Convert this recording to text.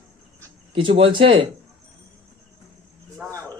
কিছু বলছে? না।